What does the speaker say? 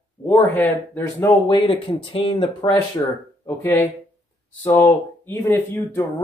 warhead, there's no way to contain the pressure, okay? So even if you